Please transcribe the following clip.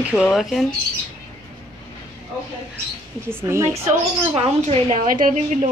Cool looking. Okay. He's neat. I'm like so overwhelmed right now. I don't even know.